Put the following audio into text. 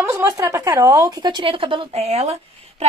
Vamos mostrar pra Carol o que que eu tirei do cabelo dela, pra